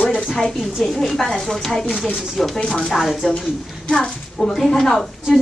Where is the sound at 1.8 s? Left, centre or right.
Centre.